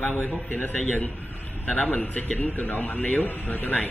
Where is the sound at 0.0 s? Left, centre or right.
Left.